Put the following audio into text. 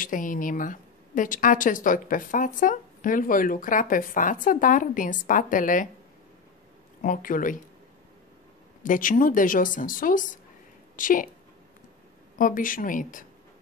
Inima. Deci acest ochi pe față îl voi lucra pe față, dar din spatele ochiului. Deci nu de jos în sus, ci obișnuit.